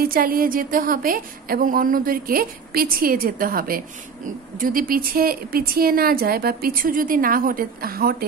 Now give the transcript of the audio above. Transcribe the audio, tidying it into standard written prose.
চালিয়ে যেতে হবে এবং অন্যদেরকে পিছিয়ে যেতে হবে। যদি পিছিয়ে না যায় বা পিছু যদি না হটে।